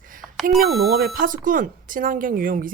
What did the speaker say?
생명농업의 파수꾼, 친환경 유용.